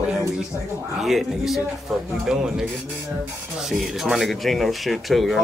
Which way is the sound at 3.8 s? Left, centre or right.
Centre.